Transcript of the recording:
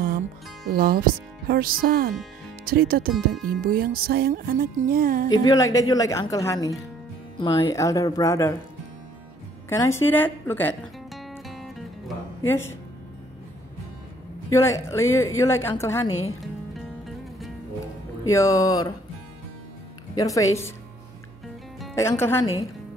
Mom Loves Her Son. Cerita tentang ibu yang sayang anaknya. If you like that, you like Uncle Hani, my elder brother. Can I see that? Look at. Yes. You like Uncle Hani. Your face like Uncle Hani.